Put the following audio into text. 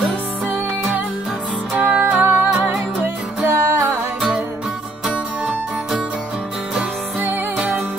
Lucy in the sky with diamonds. Lucy in